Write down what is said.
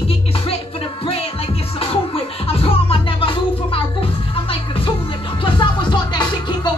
Getting red for the bread like it's a Cool Whip. I'm calm, I never move from my roots. I'm like a tulip. Plus I was taught that shit can't go.